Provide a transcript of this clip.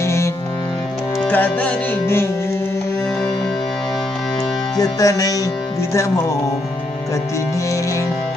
கதறினேன், எத்தனை விதமோ கத்தினேன்.